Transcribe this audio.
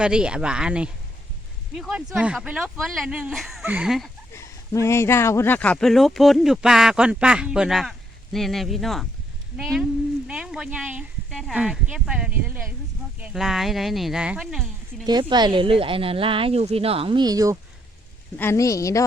กระเดี่ยบานี่ มีคนชวนเขาไปลบฝนละหนึ่ง แม่ดาวเพิ่นน่ะเขาไปลบพ้นอยู่ป่าก่อนป่ะเพิ่นว่านี่พี่น้อง แหนงแหนงบ่ใหญ่แต่ถ้าเก็บไปแบบนี้เรื่อยๆคือสิพอแกง หลายได้นี่ได้ คนหนึ่งสิหนึ่ง เก็บไปเรื่อยๆน่ะหลายอยู่พี่น้องมีอยู่ อันนี้ด